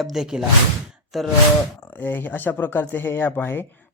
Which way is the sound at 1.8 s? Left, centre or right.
Left.